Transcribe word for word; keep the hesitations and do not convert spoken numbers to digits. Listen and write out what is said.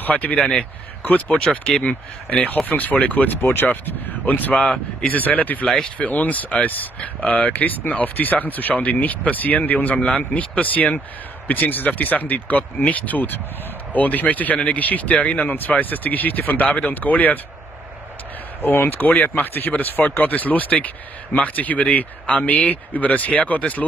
Heute wieder eine Kurzbotschaft geben, eine hoffnungsvolle Kurzbotschaft. Und zwar ist es relativ leicht für uns als äh, Christen, auf die Sachen zu schauen, die nicht passieren, die unserem Land nicht passieren, beziehungsweise auf die Sachen, die Gott nicht tut. Und ich möchte euch an eine Geschichte erinnern, und zwar ist das die Geschichte von David und Goliath. Und Goliath macht sich über das Volk Gottes lustig, macht sich über die Armee, über das Heer Gottes lustig.